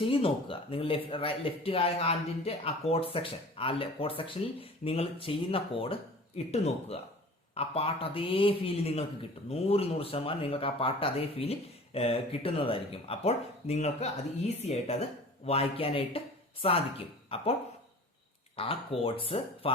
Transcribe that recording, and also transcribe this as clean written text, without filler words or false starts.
ചെയ്ത് നോക്കുക. നിങ്ങൾ ലെഫ്റ്റ് ഹാൻഡിന്റെ ആ കോഡ് സെക്ഷൻ, ആ കോഡ് സെക്ഷനിൽ നിങ്ങൾ ചെയ്യുന്ന കോഡ് ഇട്ട് നോക്കുക. ആ പാട്ട് അതേ ഫീൽ നിങ്ങൾക്ക് കിട്ടും. 100-ൽ 100% നിങ്ങൾക്ക് ആ പാട്ട് അതേ ഫീൽ കിട്ടുന്നതായിരിക്കും. അപ്പോൾ നിങ്ങൾക്ക് അത് ഈസി ആയിട്ട് അത് വായിക്കാനായിട്ട് സാധിക്കും. അപ്പോൾ ആ കോഡ്സ്.